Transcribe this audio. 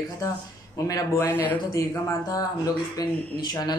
देखा था वो मेरा bow and arrow था, तीर कमान था। हम लोग इस पर निशाना।